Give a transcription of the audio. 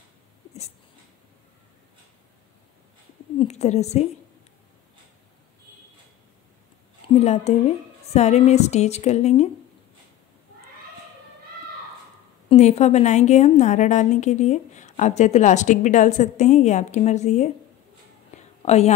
इस तरह से मिलाते हुए सारे में स्टिच कर लेंगे। नेफा बनाएंगे हम नारा डालने के लिए। आप चाहे तो इलास्टिक भी डाल सकते हैं, ये आपकी मर्ज़ी है। और यहाँ।